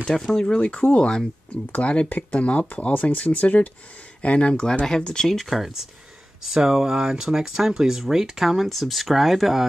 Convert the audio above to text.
Definitely really cool. I'm glad I picked them up, all things considered, and I'm glad I have the change cards. So until next time, please rate, comment, subscribe.